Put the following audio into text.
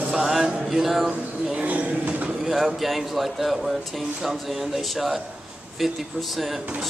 Fine, you know. I mean, you have games like that where a team comes in, they shot 50%, we